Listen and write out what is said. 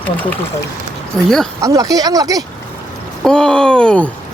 1225. Oh, yeah. Ang laki, ang laki. Oh!